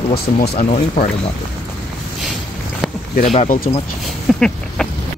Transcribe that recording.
What's the most annoying part about it? Did I babble too much?